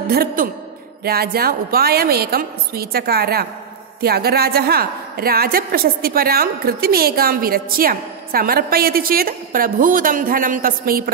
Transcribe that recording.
उद्धर्तुं राजा उपायमेकं स्वीचकार। त्यागराजः राजप्रशस्तिपरां कृतिमेकां विरच्य समर्पयति चेत् प्रभूतं धनं तस्मै।